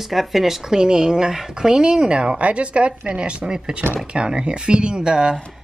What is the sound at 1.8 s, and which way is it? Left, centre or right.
Speech, right.